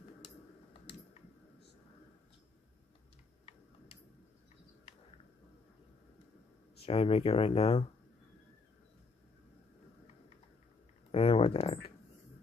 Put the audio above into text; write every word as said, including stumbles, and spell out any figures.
Should I make it right now? And what the heck?